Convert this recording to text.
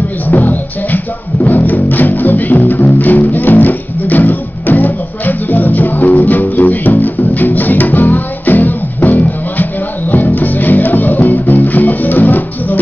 Is not a test, I'm rapping to the beat. And me, the groove, and my friends are gonna try to get the beat. See, I am Wonder Mike, and I like to say hello. To the right, to the